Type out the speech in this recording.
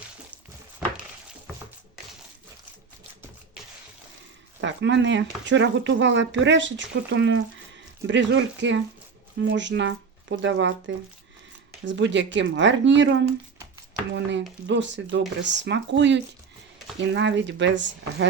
Так, в мене вчора готувала пюрешечку, тому бризольки можна подавати з будь-яким гарніром. Вони досить добре смакують і навіть без гарніру.